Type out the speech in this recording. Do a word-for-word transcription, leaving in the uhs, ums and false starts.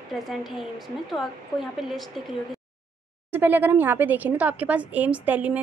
Present हैं AIIMS में। तो आपको यहाँ पे लिस्ट दिख रही होगी। सबसे पहले अगर हम यहाँ पे देखें ना तो आपके पास एम्स दिल्ली में।